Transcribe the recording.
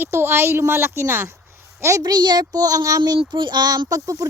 Ito ay lumalaki na. Every year po ang aming pagpuproduce.